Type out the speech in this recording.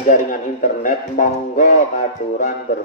Jaringan internet monggo katuran.